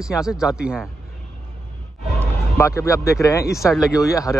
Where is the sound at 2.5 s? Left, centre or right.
Centre.